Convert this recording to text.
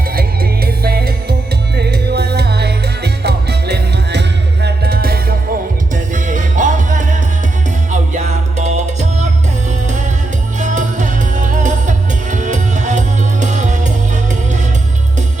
IG เฟซบุ๊กหรือว่าไลน์ TikTok เล่นไหม ถ้าได้ก็คงจะดีพร้อมกันนะ เอาอยากบอกชอบเธอ ชอบเธอสักกี่หมื่นครั้ง